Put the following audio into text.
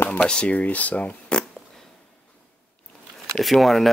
On my series, so if you want to know.